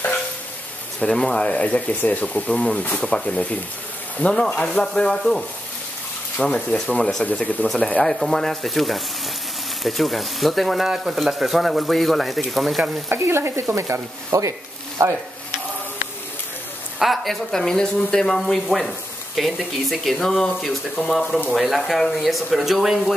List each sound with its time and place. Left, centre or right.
0.9 s speech: centre
6.5 s speech: left
7.6 s speech: centre
13.1 s stir: right
13.7 s speech: right
17.0 s speech: centre